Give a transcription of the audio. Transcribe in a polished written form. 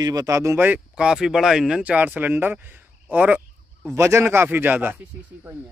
बता दूं भाई, काफ़ी बड़ा इंजन, 4 सिलेंडर और वजन काफ़ी ज़्यादा।